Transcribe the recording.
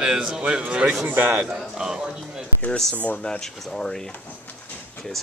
Is Breaking Bad. Oh. Here's some more magic with Ari. In case.